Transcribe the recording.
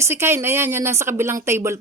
Si Kain, ayan, yan nasa kabilang table.